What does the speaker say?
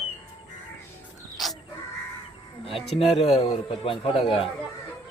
சின்ன ஒரு 10-15 ஃபோட்டோ.